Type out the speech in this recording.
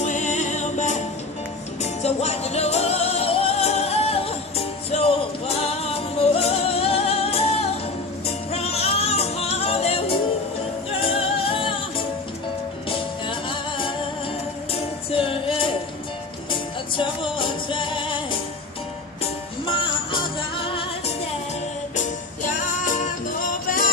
Went back to what you know. So far from Hollywood girl. I turn a trouble track. My eyes are dead. Yeah, I go back.